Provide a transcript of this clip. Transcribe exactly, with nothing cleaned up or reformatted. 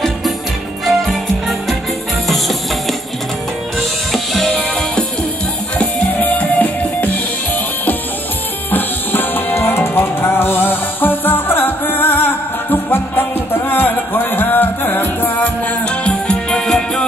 ของข่าวคอยตามกลับมาทุกวันตั้งตาและคอยหาแทบจาน